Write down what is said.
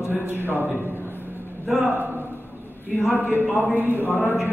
Շատերի։ Դա իհարկե ավելի առաջ։